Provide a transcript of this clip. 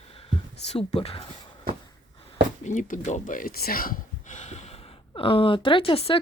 Супер. Мені подобається. Третя секція.